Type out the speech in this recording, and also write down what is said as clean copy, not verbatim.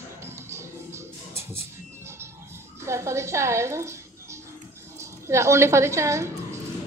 That for the child? Is that only for the child?